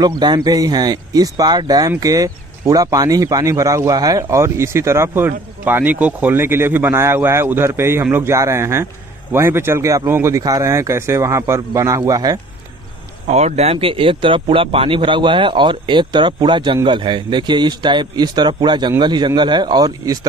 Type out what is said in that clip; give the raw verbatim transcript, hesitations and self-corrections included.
लोग डैम पे ही हैं। इस पार डैम के पूरा पानी ही पानी भरा हुआ है और इसी तरफ पानी को खोलने के लिए भी बनाया हुआ है। उधर पे ही हम लोग जा रहे हैं, वहीं पे चल के आप लोगों को दिखा रहे हैं कैसे वहां पर बना हुआ है। और डैम के एक तरफ पूरा पानी भरा हुआ है और एक तरफ पूरा जंगल है। देखिए इस टाइप इस तरफ पूरा जंगल ही जंगल है और इस तरफ।